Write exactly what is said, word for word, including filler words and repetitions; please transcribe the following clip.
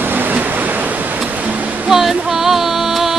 One heart.